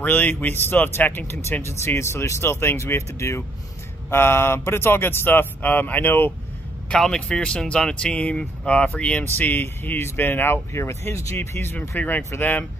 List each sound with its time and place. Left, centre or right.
0.0 s speech: left
4.1 s speech: left
6.9 s speech: centre
9.2 s speech: left
11.3 s speech: left